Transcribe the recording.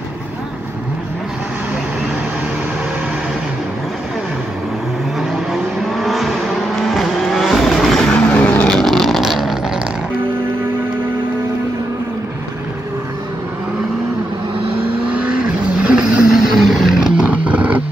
(no speech)